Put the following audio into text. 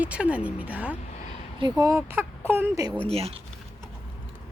2,000원입니다. 그리고 팝콘 베고니아.